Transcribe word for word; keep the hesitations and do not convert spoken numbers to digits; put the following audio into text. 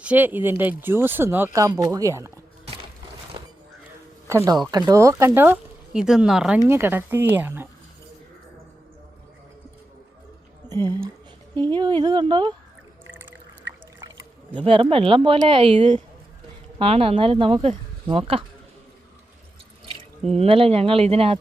ഇതിന്റെ ജ്യൂസ് നോക്കാൻ പോവുകയാണ്. കണ്ടോ കണ്ടോ കണ്ടോ, ഇത് നിറഞ്ഞു കിടക്കുകയാണ്. ഏ, അയ്യോ, ഇത് കണ്ടോ, ഇത് വെറും വെള്ളം പോലെ ഇത് ആണ്. എന്നാലും നമുക്ക് നോക്കാം. ഇന്നലെ ഞങ്ങൾ ഇതിനകത്ത്.